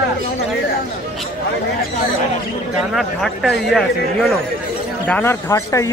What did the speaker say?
ডানার ধারটা ইয়ে আছে, ইয়েলো ডানার ধারটা।